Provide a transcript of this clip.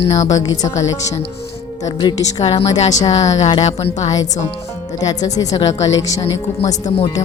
बगीचं collection. तर British काळामध्ये अशा गाड्या आपण पाहायचो, तर त्याचंच हे सगळं कलेक्शन आहे. खूप मस्त मोठ्या.